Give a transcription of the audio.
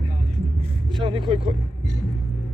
Sao ni khoi khoi.